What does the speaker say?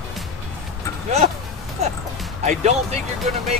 I don't think you're going to make